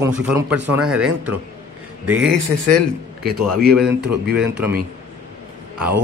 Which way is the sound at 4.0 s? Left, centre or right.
Right.